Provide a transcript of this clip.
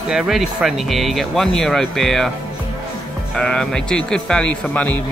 They're really friendly here. You get €1 beer. They do good value for money.